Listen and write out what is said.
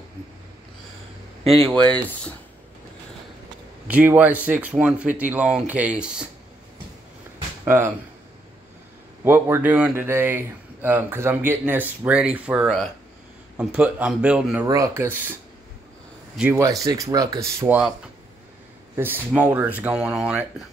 Anyways, GY6 150 long case. What we're doing today, because I'm getting this ready for, I'm building the Ruckus GY6 Ruckus swap. This motor's going on it.